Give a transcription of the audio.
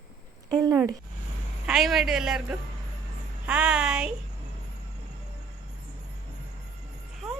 ಇಲ್ಲಿ ನೋಡಿ. ಹಾಯ್ ಮಾಡು ಎಲ್ಲರಿಗೂ. ಹಾಯ್. ಹಾಯ್.